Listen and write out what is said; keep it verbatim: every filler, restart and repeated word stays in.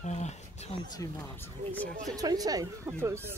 Uh, twenty-two miles, I think it says. Is it twenty-two? I thought it was.